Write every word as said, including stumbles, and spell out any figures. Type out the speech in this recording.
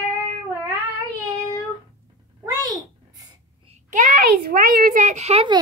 Where are you? Wait! Guys, Ryder's at heaven.